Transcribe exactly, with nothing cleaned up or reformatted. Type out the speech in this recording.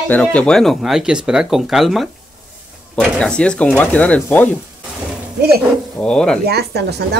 Pero qué bueno, hay que esperar con calma, porque así es como va a quedar el pollo. Mire. Órale. Ya hasta nos andamos.